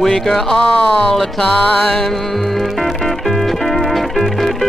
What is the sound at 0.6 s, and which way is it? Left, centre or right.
Speech, left.